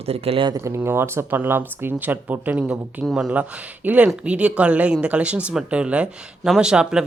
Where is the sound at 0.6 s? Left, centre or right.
Right.